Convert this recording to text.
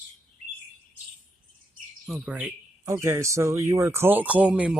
Oh, great. Okay, so you were call me.